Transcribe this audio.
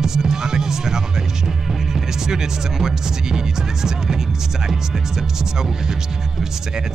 Satanic salvation. As soon as someone sees the sickening sights that such soldiers of sad